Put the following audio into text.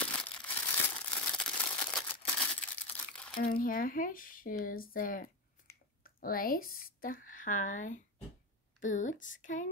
And here are her shoes. They're laced high boots, kind.